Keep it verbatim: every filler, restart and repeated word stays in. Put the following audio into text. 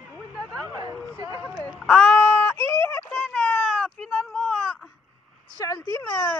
آه إيه حتى أنا finalement تشعل ديما.